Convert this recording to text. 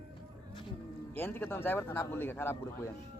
N থেকে তুমি যাইবার না বললি খারাপ করে কই আমি।